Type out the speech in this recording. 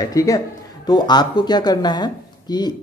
ठीक है। तो आपको क्या करना है कि